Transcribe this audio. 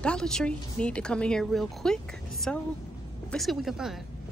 Dollar Tree, need to come in here real quick. So let's see what we can find.